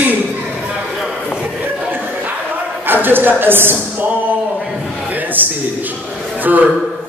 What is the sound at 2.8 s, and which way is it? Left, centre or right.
Speech, right.